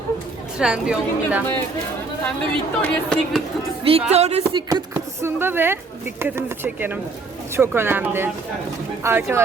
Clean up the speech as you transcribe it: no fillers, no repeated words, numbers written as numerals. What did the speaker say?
Trendyol Mila. Hem de Victoria's Secret kutusunda. Victoria's Secret kutusunda ve dikkatinizi çekerim. Çok önemli. Arkadaşlar.